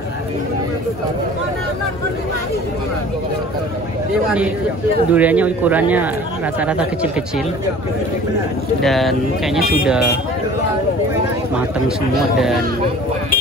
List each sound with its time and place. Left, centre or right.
5.1 s speech: centre
8.8 s speech: centre